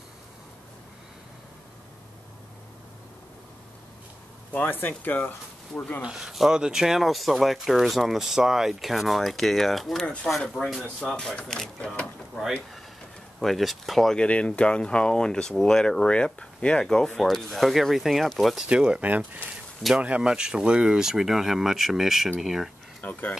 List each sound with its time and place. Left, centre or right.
4.5 s speech: left
6.1 s speech: centre
13.4 s speech: centre
14.1 s speech: left
16.8 s speech: centre
18.7 s speech: right
19.0 s speech: right; by 22.7 s centre
23.0 s speech: left